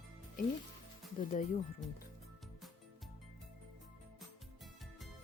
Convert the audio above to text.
І додаю ґрунт.